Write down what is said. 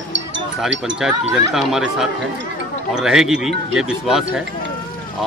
सारी पंचायत की जनता हमारे साथ है और रहेगी भी, ये विश्वास है।